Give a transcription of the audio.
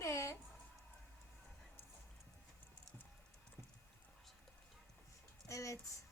Ne? Evet.